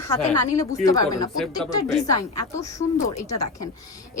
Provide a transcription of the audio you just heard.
হাতে না নিলে বুঝতে পারবেন না। প্রত্যেকটা ডিজাইন এত সুন্দর। এটা দেখেন।